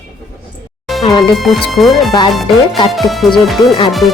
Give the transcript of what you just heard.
আমাদের পুচকুর বার্থডে কার্তিক পুজোর দিন। আর।